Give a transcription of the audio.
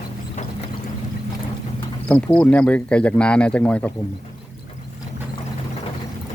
ทั้งพูนเนี่ยไปไกลจากนาเนี่ยจักหน่อยครับผม